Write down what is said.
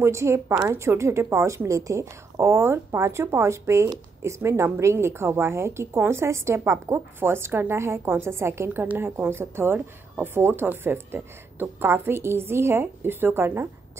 मुझे 5 छोटे छोटे पाउच मिले थे और पांचों पाउच पे इसमें नंबरिंग लिखा हुआ है कि कौन सा स्टेप आपको फर्स्ट करना है, कौन सा सेकंड करना है, कौन सा थर्ड और फोर्थ और फिफ्थ। तो काफ़ी इजी है इसको करना।